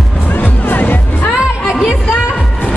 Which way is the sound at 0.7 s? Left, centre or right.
Left.